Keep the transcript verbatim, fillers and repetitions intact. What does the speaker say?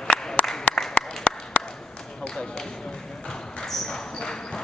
偷雞。